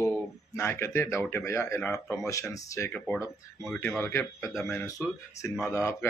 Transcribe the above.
నాకైతే డౌటే భయ్య, ఎలా ప్రమోషన్స్ చేయకపోవడం మూవీ టీం వాళ్ళకే పెద్ద మైనస్. సినిమా దాదాపుగా.